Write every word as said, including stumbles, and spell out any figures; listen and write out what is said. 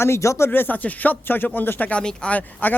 আমি যত ড্রেস আছে সব ছয়শো পঞ্চাশ টাকা। আমি আগামী।